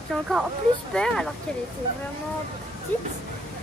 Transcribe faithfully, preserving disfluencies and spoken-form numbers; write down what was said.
J'ai encore plus peur alors qu'elle était vraiment petite.